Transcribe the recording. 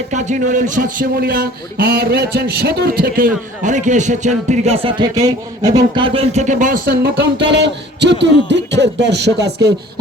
কাজী নরেল সাতশিমুলিয়া, আর রয়েছেন সদর থেকে অনেকে এসেছেন, পীরগাছা থেকে এবং কাগইল থেকে বস্তান মোকামতলা, চতুর্দিকের দর্শক আজকে।